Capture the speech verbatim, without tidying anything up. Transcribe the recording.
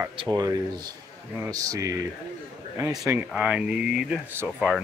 Hot Toys. Let's see. Anything I need so far?